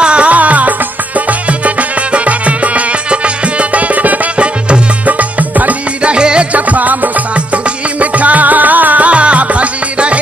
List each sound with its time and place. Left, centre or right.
0.0 s music: right
1.8 s music: right
4.4 s music: right
6.5 s music: right